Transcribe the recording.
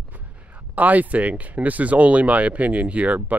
I think, and this is only my opinion here, but